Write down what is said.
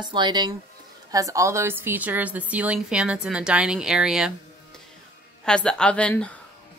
Lighting, has all those features, the ceiling fan that's in the dining area, has the oven.